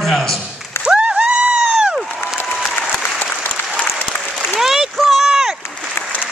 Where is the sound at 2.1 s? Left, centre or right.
Centre.